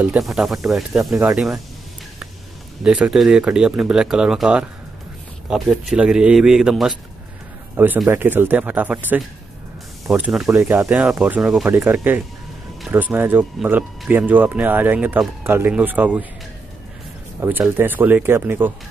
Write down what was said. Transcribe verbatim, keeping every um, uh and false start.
चलते हैं फटाफट, बैठते हैं अपनी गाड़ी में। देख सकते हो ये खड़ी है अपनी ब्लैक कलर में कार, काफ़ी अच्छी लग रही है ये भी एकदम मस्त। अब इसमें बैठ के चलते हैं फटाफट से, फॉर्च्यूनर को लेके आते हैं और फॉर्च्यूनर को खड़ी करके फिर उसमें जो मतलब पीएम जो अपने आ जाएंगे तब कर लेंगे उसका भी। अभी चलते हैं इसको लेके अपनी को।